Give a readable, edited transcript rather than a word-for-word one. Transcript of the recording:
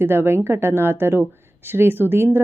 ವೆಂಕಟನಾಥರು Shri Sudhindra.